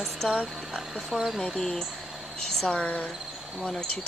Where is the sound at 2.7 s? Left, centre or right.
Left.